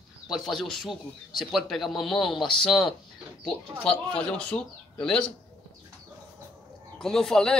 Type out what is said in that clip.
Pode fazer o suco, você pode pegar mamão, maçã, fazer um suco, beleza? Como eu falei,